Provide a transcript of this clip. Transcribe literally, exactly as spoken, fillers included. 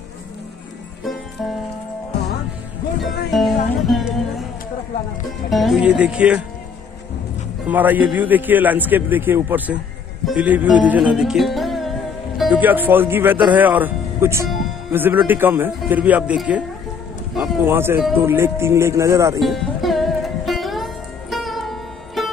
तो ये देखिए हमारा ये व्यू देखिए, लैंडस्केप देखिए, ऊपर से हिली व्यू रीजन है देखिए, क्योंकि आज फॉगी वेदर है और कुछ विजिबिलिटी कम है, फिर भी आप देखिए आपको वहां से दो लेक तीन लेक नजर आ रही है।